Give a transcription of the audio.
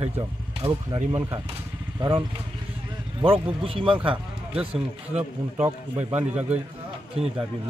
Abo khnari mankha, karon borok bo busi mankha je chwng puntok bai bandijagwi chini dabi.